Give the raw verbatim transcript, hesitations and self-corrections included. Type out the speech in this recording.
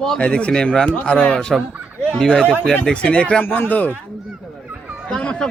এই দেখছেন ইমরান, আরো সব বিবাহিত প্লেয়ার দেখছেন। একরাম বন্ধু।